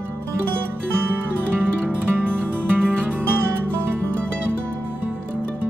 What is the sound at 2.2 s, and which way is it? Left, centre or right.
Music, centre.